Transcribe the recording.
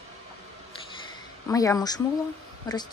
Моя мушмула растет.